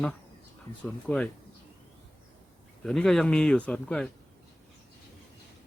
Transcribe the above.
เนาะทำสวนกล้วย เดี๋ยวนี้ก็ยังมีอยู่สวนกล้วย